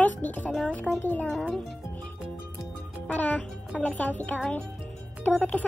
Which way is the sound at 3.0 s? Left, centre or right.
Left.